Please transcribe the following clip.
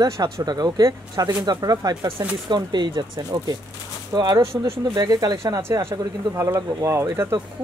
700 টাকা। ওকে, সাথে কিন্তু আপনারা 5% ডিসকাউন্ট পেয়ে যাচ্ছেন। ওকে, তো আরও সুন্দর সুন্দর ব্যাগের কালেকশন আছে, আশা করি কিন্তু ভালো লাগবে। ওয়াও, এটা তো খুব